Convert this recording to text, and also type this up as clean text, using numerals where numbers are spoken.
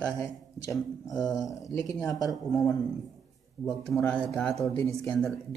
है जब, लेकिन यहाँ पर उमूमन वक्त मुराद है रात और दिन, इसके अंदर।